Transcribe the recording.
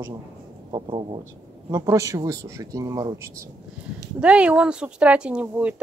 Можно попробовать. Но проще высушить и не морочиться. Да, и он в субстрате не будет.